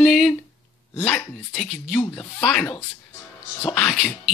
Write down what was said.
Lightning is taking you to the finals so I can